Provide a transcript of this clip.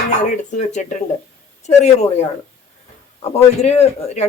ഞാൻ എടുത്തു വെച്ചിട്ടുണ്ട്. ചെറിയ മുറിയാണ്. അപ്പോൾ ഇതിൽ